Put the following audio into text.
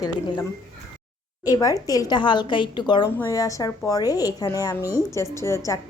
তেল দিয়ে নিলাম। এবার তেলটা হালকা একটু গরম হয়ে আসার পরে এখানে আমি জাস্ট 4